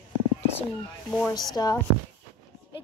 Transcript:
Some more stuff.